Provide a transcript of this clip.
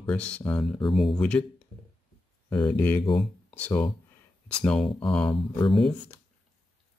Press and remove widget. All right, there you go. So it's now removed.